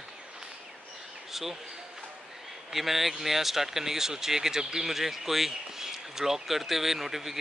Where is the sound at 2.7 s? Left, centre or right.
Centre.